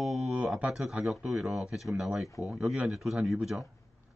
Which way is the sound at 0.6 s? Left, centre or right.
Centre.